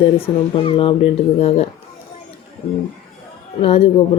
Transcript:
தரிசனம் பண்ணலாம் அப்படின்றதுக்காக. ராஜகோபுரம்.